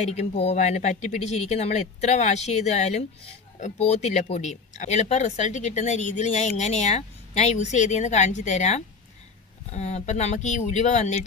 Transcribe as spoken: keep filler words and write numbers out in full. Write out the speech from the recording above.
ആയിരിക്കും പോവാൻ, പറ്റി പിടിച്ചിരിക്കും. നമ്മൾ എത്ര വാഷ് ചെയ്താലും പോത്തില്ല പൊടി. എളുപ്പം റിസൾട്ട് കിട്ടുന്ന രീതിയിൽ ഞാൻ എങ്ങനെയാ ഞാൻ യൂസ് ചെയ്തതെന്ന് കാണിച്ചു തരാം. അപ്പം നമുക്ക് ഈ ഉലുവ വന്നിട്ട്.